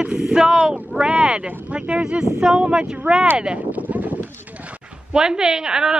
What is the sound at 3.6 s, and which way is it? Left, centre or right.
Speech, right.